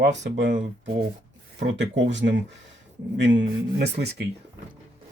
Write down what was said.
Себе по протиковзним, він не слизький.